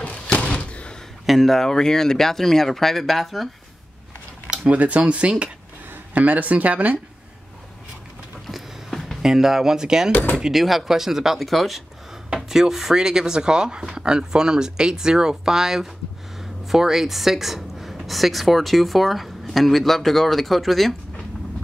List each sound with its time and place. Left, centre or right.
0.0 s slam: left
1.2 s speech: centre
4.5 s speech: right
8.5 s a sound: centre
9.2 s speech: centre
10.1 s a sound: left
10.5 s a woman's voice: centre